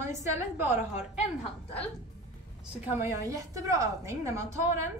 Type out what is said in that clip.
Om man istället bara har en hantel så kan man göra en jättebra övning när man tar den.